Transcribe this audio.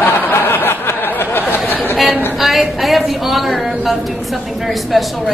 And I have the honor of doing something very special right